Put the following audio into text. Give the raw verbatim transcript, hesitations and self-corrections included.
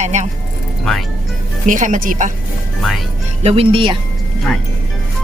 นยัง ไม่ มีใครมาจีบปะ ไม่ แล้ววินดี้อะ ไม่